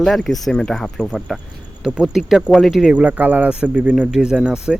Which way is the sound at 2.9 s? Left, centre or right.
Centre.